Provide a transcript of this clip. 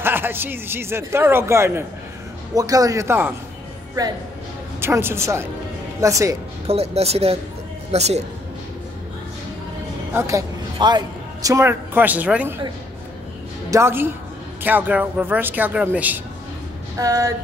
She's a thorough gardener. What color is your thong? Red. Turn to the side. Let's see it. Pull it. Let's see that. Let's see it. Okay. All right. Two more questions. Ready? Okay. Doggy, cowgirl, reverse cowgirl, mish.